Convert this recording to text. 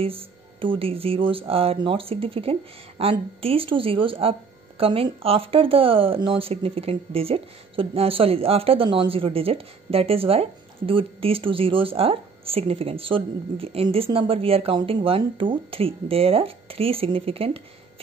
These two zeros are not significant, and these two zeros are coming after the non-significant digit. So sorry, after the non-zero digit. That is why these two zeros are significant. So in this number we are counting 1, 2, 3. There are three significant.